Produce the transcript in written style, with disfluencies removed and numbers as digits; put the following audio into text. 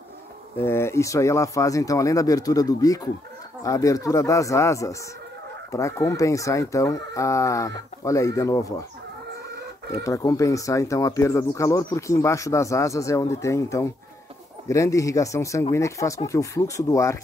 Isso aí ela faz, então, além da abertura do bico, a abertura das asas, para compensar, então, a... Olha aí, de novo, ó. É para compensar, então, a perda do calor, porque embaixo das asas é onde tem, então, grande irrigação sanguínea que faz com que o fluxo do ar